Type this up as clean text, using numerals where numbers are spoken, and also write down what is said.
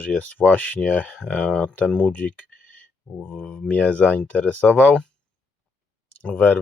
Jest właśnie ten mudzik mnie zainteresował.